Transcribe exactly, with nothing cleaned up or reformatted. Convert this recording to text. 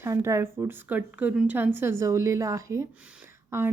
छान dry fruits cut करून छान सजवलेलं आहे. आणि.